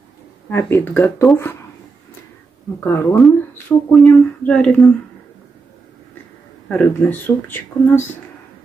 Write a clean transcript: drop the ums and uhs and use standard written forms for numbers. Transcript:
Обед готов. Макароны с окунем жареным. Рыбный супчик у нас.